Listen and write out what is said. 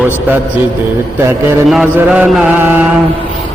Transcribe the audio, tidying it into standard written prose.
ওস্তাদজিদের ত্যাগের নজরানা।